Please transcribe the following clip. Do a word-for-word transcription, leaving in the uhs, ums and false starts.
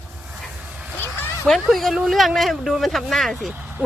เหมือนคุยกันรู้เรื่องนะดูมันทำหน้าสิ